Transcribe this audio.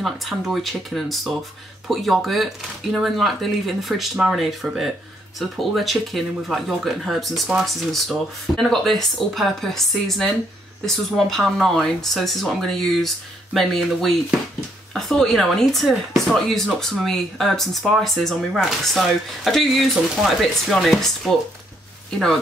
Like tandoori chicken and stuff. Put yogurt, you know, when like they leave it in the fridge to marinate for a bit. So they put all their chicken in with like yogurt and herbs and spices and stuff. Then I got this all-purpose seasoning. This was £1.09, so this is what I'm going to use mainly in the week. I thought, you know, I need to start using up some of my herbs and spices on my rack. So I do use them quite a bit, to be honest, but you know,